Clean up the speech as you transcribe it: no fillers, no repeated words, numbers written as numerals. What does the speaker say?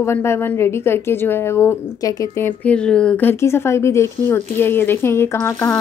One by one ready करके जो है वो क्या कहते हैं, फिर घर की सफाई भी देखनी होती है। ये देखें ये कहाँ कहाँ।